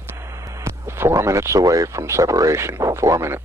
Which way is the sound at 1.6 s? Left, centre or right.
Right.